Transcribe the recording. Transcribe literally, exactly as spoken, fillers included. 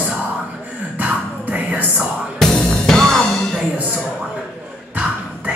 Son, tam deje son, tam deje son, tam.